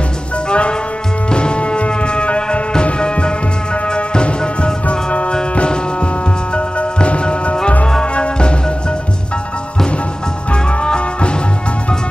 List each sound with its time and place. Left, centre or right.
0.5 s music: left
4.8 s music: left
6.5 s music: left
10.5 s music: left